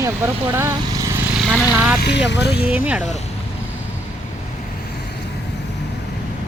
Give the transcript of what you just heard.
ఎవ్వరు కూడా మనల్ని ఆపి ఎవ్వరు ఏమీ అడగరు.